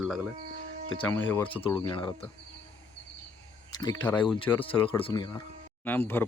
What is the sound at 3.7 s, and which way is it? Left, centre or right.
Speech, centre.